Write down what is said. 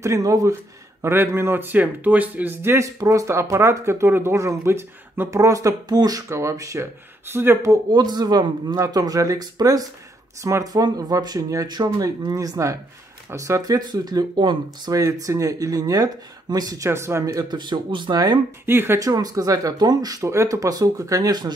Три новых Redmi Note 7. То есть здесь просто аппарат, который должен быть, ну, просто пушка вообще. Судя по отзывам на том же AliExpress, смартфон вообще ни о чем, не знаю, соответствует ли он своей цене или нет. Мы сейчас с вами это все узнаем. И хочу вам сказать о том, что эта посылка, конечно же,